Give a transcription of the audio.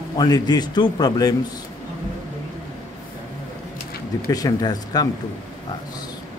Only these two problems the patient has come to us.